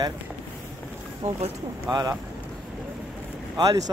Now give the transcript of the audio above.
On voit tout. Voilà. Allez.